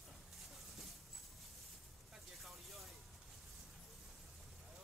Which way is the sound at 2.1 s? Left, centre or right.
Centre.